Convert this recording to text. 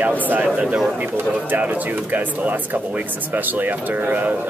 Outside that there were people who have doubted you guys the last couple weeks, especially after